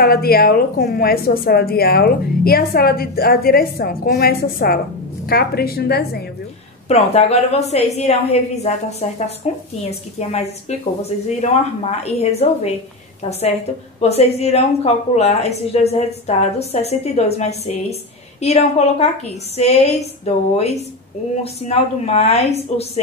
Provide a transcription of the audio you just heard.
Sala de aula, como é sua sala de aula, e a sala de a direção, como é essa sala. Capricho no desenho, viu? Pronto, agora vocês irão revisar, tá certo? As continhas que tia Mais explicou. Vocês irão armar e resolver, tá certo? Vocês irão calcular esses dois resultados, 62 mais 6. Irão colocar aqui 6, 2, o sinal do mais, o 6.